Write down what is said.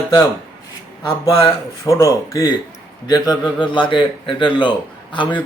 আব্বা শোনো কি যেটা যেটা লাগে এটা লও। আমি।